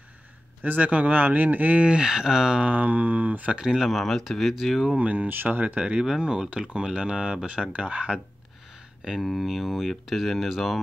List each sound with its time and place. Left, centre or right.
0.6 s speech: right
1.2 s speech: right
1.8 s speech: right
2.6 s speech: right
3.7 s speech: centre
4.9 s speech: right
5.3 s speech: right
5.9 s speech: centre
9.2 s speech: centre